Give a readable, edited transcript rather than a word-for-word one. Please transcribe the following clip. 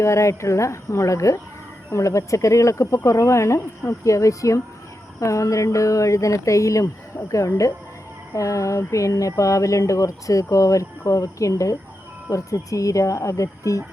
ായിട്ടുള്ള മുളക്. നമ്മൾ പച്ചക്കറികളൊക്കെ ഇപ്പോൾ കുറവാണ്. അത്യാവശ്യം ഒന്ന് രണ്ട് വഴുതന തൈലും ഒക്കെ ഉണ്ട്. പിന്നെ പാവലുണ്ട്, കുറച്ച് കോവയ്ക്കുണ്ട്, കുറച്ച് ചീര, അഗത്തി.